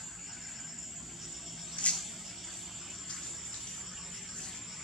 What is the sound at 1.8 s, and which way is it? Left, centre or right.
Insect, left.